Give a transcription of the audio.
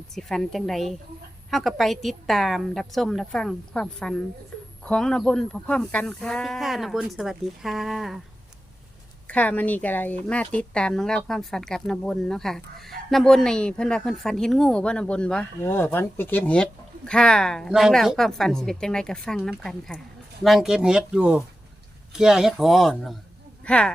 สิฝันจังใดเฮาก็ไปติดตามรับชมรับฟังความฝันของนบนพร้อมๆกันค่ะสวัสดีค่ะนบนสวัสดีค่ะ ค่ะมันนี่ก็ได้มาติดตามน้องเล่าความฝันกับนบนเนาะค่ะนบนในเพิ่นว่าเพิ่นฝันเห็นงูบ่นบนบ่ เออฝันไปเก็บเห็ด ค่ะเรื่องราวความฝันสิเป็นจังไดก็ฟังน้กันค่ะ นั่งเก็บเห็ดอยู่เคลียร์เห็ดพอน่ะ ค่ะ